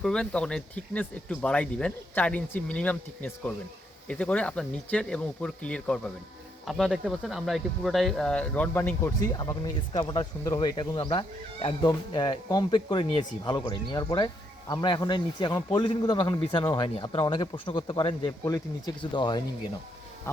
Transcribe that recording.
করবেন তখন এর থিকনেস একটু বাড়াই দিবেন, 4 ইঞ্চি মিনিমাম থিকনেস করবেন। এতে করে আপনার নিচের এবং উপর ক্লিয়ার কভার পাবেন। আপনারা দেখতে পাচ্ছেন আমরা এটি পুরোটাই রড বার্নিং করছি। আমরা কিন্তু স্ক্রাপারটা সুন্দরভাবে এটা কিন্তু আমরা একদম কম্প্যাক্ট করে নিয়েছি ভালো করে। নেওয়ার পরে আমরা এখন এর নিচে এখন পলিথিন কিন্তু আমরা এখন বিছানো হয়নি। আপনারা অনেকে প্রশ্ন করতে পারেন যে পলিথিন নিচে কিছু দেওয়া হয়নি কেন।